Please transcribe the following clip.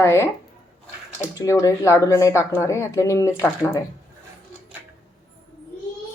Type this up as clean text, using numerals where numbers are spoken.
आहे. ॲक्च्युली एवढे लाडूला नाही टाकणार आहे, यातले निम्मेच टाकणार आहे.